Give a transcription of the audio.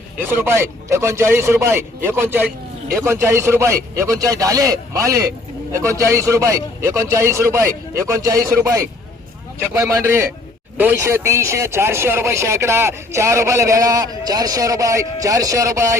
1 रुपये, 39 रुपये, 39, 39 रुपये, 39 ढाले माले, 39 रुपये, 39 रुपये, 39 रुपये. चकबाई मांढरे. 200, 300, 400 रुपये शेकडा, 4 रुपयाला वेळा, 400 रुपये, 400 रुपये.